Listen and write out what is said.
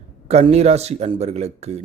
கன்னிராசி அன்பர்களுக்கு.